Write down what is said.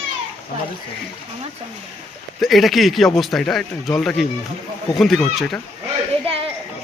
আমার সঙ্গে। তো এটা কি কি অবস্থা? এটা এটা জলটা কি কখন থেকে হচ্ছে এটা? এটা।